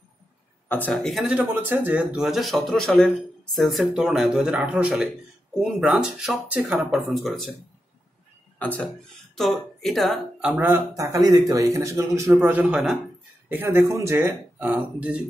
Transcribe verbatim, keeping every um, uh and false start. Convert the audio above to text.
আচ্ছা, এখানে যেটা বলেছে যে দু হাজার সতেরো সালের সেলসের তুলনায় দু হাজার আঠারো সালে কোন ব্রাঞ্চ সবচেয়ে খারাপ পারফরমেন্স করেছে। আচ্ছা, তো এটা আমরা তাকালেই দেখতে পাই, এখানে ক্যালকুলেশনের প্রয়োজন হয় না। এখানে দেখুন যে